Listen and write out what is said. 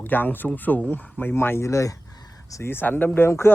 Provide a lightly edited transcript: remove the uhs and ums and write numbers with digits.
ยางสูงๆ ใหม่ๆอยู่เลย สีสันเดิมๆเครื่อง